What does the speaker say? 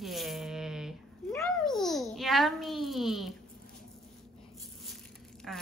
Yay. Yummy. Yummy.